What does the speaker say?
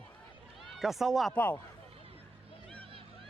Косолапов.